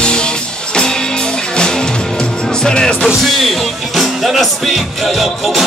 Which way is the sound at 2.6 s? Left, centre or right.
Centre.